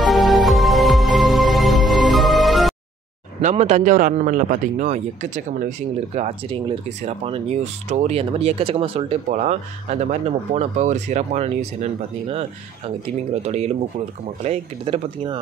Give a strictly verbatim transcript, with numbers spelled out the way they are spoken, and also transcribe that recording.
நம்ம தஞ்சாவூர் அரண்மனையில் பார்த்திங்கன்னா எக்கச்சக்கமான விஷயங்கள் இருக்குது, ஆச்சரியங்கள் இருக்குது, சிறப்பான நியூஸ் ஸ்டோரி அந்த மாதிரி எக்கச்சக்கமாக சொல்லிட்டே போகலாம். அந்த மாதிரி நம்ம போனப்போ ஒரு சிறப்பான நியூஸ் என்னென்னு பார்த்தீங்கன்னா, அங்கே திமிங்கலத்தோட எலும்புக்கூடு இருக்குது மக்களே. கிட்டத்தட்ட பார்த்திங்கன்னா.